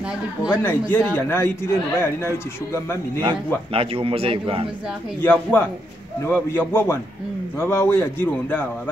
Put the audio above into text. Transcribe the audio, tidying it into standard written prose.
Oba Nigeria n'ayitira eno, oba yalinayo ki sugar mummy n'egwa. N'agiwummuza Uganda. Yagwa wano, newabaawo eyagironda awo.